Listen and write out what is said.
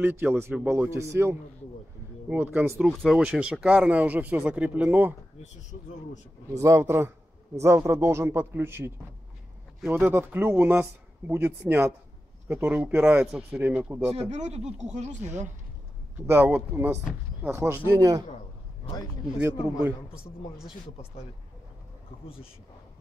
Летел, если в болоте сел. Вот конструкция очень шикарная, уже все закреплено. Завтра должен подключить. И вот этот клюв у нас будет снят, который упирается все время куда-то. Все, я беру эту дудку, ухожу с ней, да? Да, вот у нас охлаждение. Две трубы. Он просто думал, как защиту поставить. Какую защиту?